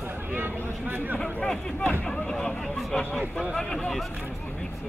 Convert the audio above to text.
Первый, лучше первый не бывает. Но все равно есть к чему стремиться.